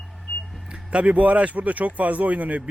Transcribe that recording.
Tabii bu araç burada çok fazla oynanıyor.